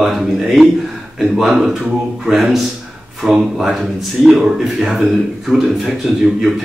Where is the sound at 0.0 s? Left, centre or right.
Centre.